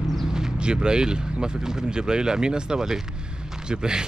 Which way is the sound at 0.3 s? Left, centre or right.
Centre.